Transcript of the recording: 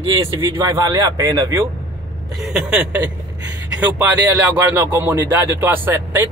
Esse vídeo vai valer a pena, viu? Eu parei ali agora na comunidade, eu tô a 70.